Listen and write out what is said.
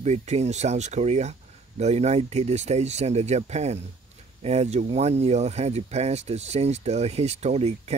Between South Korea, the United States, and Japan, as 1 year has passed since the historic